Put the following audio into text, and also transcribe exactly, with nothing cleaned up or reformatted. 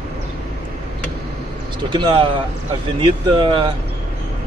Estou aqui na Avenida.